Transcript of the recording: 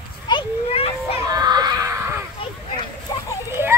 Hey,